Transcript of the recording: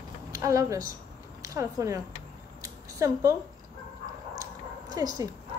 I love this. California. Simple, tasty.